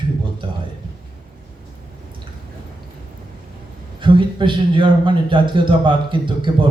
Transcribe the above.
বলতে হয়। শহীদ প্রেসিডেন্ট জিয়াউর রহমানের জাতীয়তাবাদ কিন্তু কেবল